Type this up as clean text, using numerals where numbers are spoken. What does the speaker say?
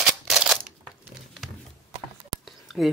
Okay.